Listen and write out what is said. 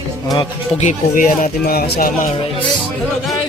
Mga pugi-pugian natin mga kasama, right? Hello guys.